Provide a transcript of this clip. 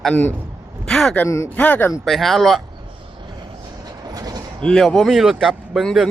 อันพากันไปหาเลาะ แล้วบ่มีรถกลับเบิ่งเรื่อง